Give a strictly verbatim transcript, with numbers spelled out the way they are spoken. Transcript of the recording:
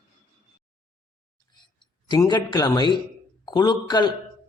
திங்கட்கிழமை குலுக்கல்.